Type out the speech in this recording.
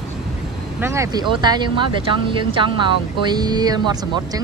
ហ្នឹងហើយពីអូតែយើងមកវាចង់យើងចង់មកអង្គុយមាត់សមុទ្រចឹង។